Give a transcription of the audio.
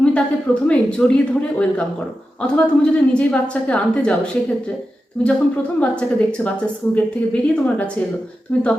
তুমি তাকে প্রথমেই জড়িয়ে ধরে welcome করো। অথবা তুমি যদি নিজেই বাচ্চাকে আনতে যাও, সেক্ষেত্রে তুমি যখন প্রথম বাচ্চাকে দেখছো, বাচ্চা স্কুল গেট থেকে বেরিয়ে তোমার কাছে এলো, তুমি তখন।